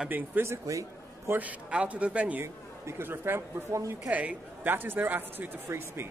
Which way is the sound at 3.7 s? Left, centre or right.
Right.